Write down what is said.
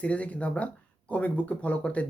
সিরিজে কিন্তু আমরা কমিক বুককে ফলো করতে।